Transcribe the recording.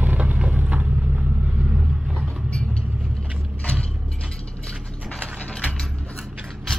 (no speech)